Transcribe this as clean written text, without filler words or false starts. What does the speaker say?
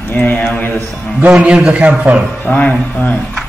Yeah, wait a second. Go near the campfire. Fine, fine.